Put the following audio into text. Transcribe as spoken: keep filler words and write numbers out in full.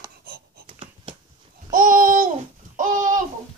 Oh, oh.